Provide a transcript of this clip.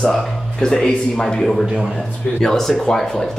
Suck, because the AC might be overdoing it. Yeah, let's sit quiet for like